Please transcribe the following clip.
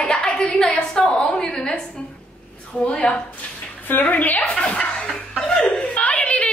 Ej, det ligner, jeg står oven i det næsten. Troede jeg. Følger du ikke efter? Åh, jeg ligner.